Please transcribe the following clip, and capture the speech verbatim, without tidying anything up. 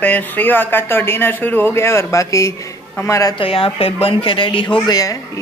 पे शिवा का तो डिनर शुरू हो गया है और बाकी हमारा तो यहाँ पे बन के रेडी हो गया है।